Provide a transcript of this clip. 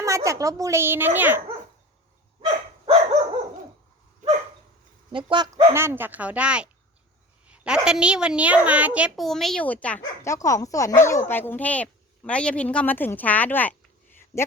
มาจากลพบุรีนะเนี่ย นึกว่านั่นกับเขาได้ แล้วตอนนี้วันนี้มาเจ๊ปูไม่อยู่จ้ะ เจ้าของสวนไม่อยู่ไปกรุงเทพแล้วยายพินก็มาถึงช้าด้วย เดี๋ยว